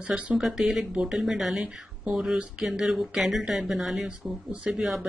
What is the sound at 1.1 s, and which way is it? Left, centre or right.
Speech, centre.